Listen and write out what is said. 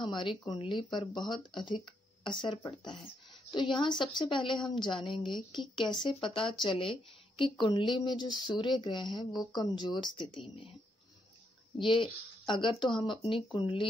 हमारी कुंडली पर बहुत अधिक असर पड़ता है। तो यहाँ सबसे पहले हम जानेंगे कि कैसे पता चले कि कुंडली में जो सूर्य ग्रह है वो कमजोर स्थिति में है। ये अगर तो हम अपनी कुंडली